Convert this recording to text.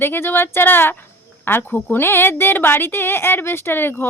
দেখেছো বাচ্চারা? আর খোকনেদের বাড়িতে অ্যাডবেস্টারের ঘর।